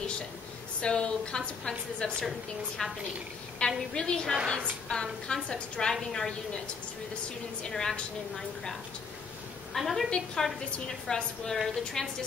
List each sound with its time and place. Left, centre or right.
0.7 s a woman's voice: centre
7.6 s a woman's voice: centre
9.8 s a woman's voice: centre
10.0 s a woman's voice: centre